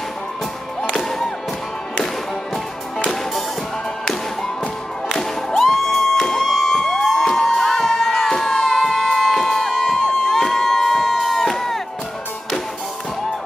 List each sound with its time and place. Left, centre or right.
5.6 s music: centre
7.1 s crowd: centre